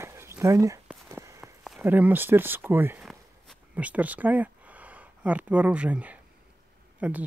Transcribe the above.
Здание реммастерской. Мастерская арт-вооружения. Это.